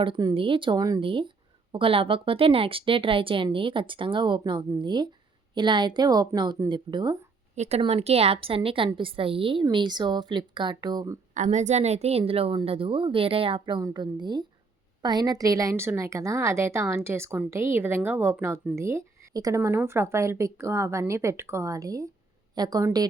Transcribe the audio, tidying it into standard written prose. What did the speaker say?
పడుతుంది చూడండి. ఒకవేళ అవ్వకపోతే next day try చేయండి, ఖచ్చితంగా ఓపెన్ అవుతుంది. ఇలా అయితే ఓపెన్ అవుతుంది. ఇప్పుడు ఇక్కడ మనకి యాప్స్ అన్నీ కనిపిస్తాయి. మీషో, ఫ్లిప్కార్ట్, అమెజాన్ అయితే ఇందులో ఉండదు, వేరే యాప్లో ఉంటుంది. పైన 3 లైన్స్ ఉన్నాయి కదా, అదైతే ఆన్ చేసుకుంటే ఈ విధంగా ఓపెన్ అవుతుంది. ఇక్కడ మనం ప్రొఫైల్ పిక్ అవన్నీ పెట్టుకోవాలి. అకౌంట్.